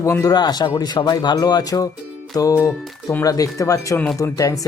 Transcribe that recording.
বন্ধুরা, আশা করি সবাই ভালো আছো। তো তোমরা দেখতে পাচ্ছ নতুন ট্যাঙ্ক।